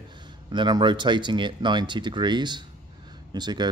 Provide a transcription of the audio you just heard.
And then I'm rotating it 90 degrees. You see it goes.